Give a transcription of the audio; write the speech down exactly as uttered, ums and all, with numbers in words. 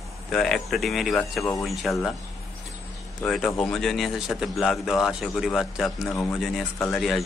তো একটা ডিমেরই বাচ্চা পাবো ইনশাল্লাহ। তো এটা হোমোজেনিয়াসের সাথে ব্ল্যাক দেওয়া, আশা করি বাচ্চা আপনার হোমোজেনিয়াস কালারই আসবে।